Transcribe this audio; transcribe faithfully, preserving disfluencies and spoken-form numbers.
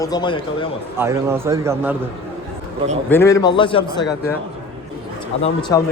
O zaman yakalayamaz. Ayran alsaydık anlardı. Benim elim Allah çarptı sakat ya. Adam bir çalma.